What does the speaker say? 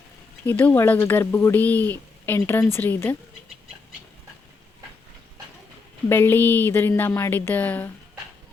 ಇದು ಒಳಗೆ ಗರ್ಭಗುಡಿ ಎಂಟ್ರನ್ಸ್ ರೀ. ಇದು ಬೆಳ್ಳಿ ಇದರಿಂದ ಮಾಡಿದ.